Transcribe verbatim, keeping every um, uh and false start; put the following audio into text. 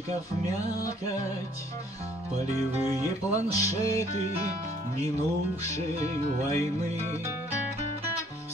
Мякоть, полевые планшеты минувшей войны.